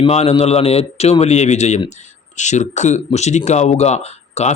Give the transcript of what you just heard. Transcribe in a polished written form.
ഈമാൻ എന്നുള്ളതാണ് ഏറ്റവും വലിയ വിജയം. ഷിർക്ക്, മുശ്രിക്കാവുക,